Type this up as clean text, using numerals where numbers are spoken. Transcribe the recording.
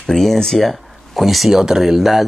Experiência, conhecia outra realidade.